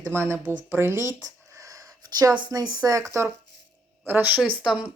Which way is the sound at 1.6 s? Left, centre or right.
Right.